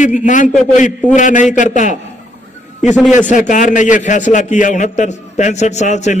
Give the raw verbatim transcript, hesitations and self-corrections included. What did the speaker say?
मांग को कोई पूरा नहीं करता। इसलिए सरकार ने यह फैसला किया, उनहत्तर पैंसठ साल से।